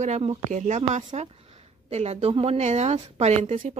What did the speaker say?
Gramos, que es la masa de las dos monedas, paréntesis.